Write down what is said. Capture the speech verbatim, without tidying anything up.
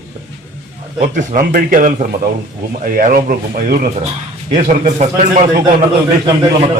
Okay sir, ನಮ್ಮ ಬೇಡಿಕೆ ಅದಲ್ಲ ಸರ್. ಮತ್ತೆ ಅವ್ರು ಗುಮ- ಯಾರೋ ಒಬ್ರು ಗುಮ- ಇವ್ರನ್ನ sir case worker suspend ಮಾಡಿಸ್ಬೇಕು ಅನ್ನೋದು ಉದ್ದೇಶ ನಮ್ದಿಲ್ಲ ಮತ್ತೆ.